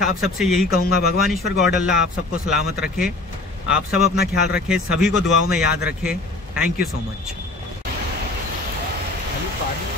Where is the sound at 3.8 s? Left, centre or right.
Left.